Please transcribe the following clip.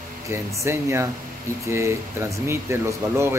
ke ensenya i ke transmite los valores.